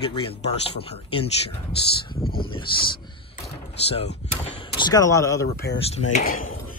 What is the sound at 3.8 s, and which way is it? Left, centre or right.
Speech, centre.